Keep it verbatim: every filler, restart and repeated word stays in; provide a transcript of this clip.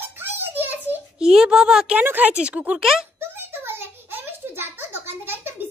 খাইয়ে দিয়েছি। ইয়ে বাবা, কেন খাইছিস কুকুরকে? তুমি তো বললে এই মিষ্টু যা তো দোকান থেকে একটা।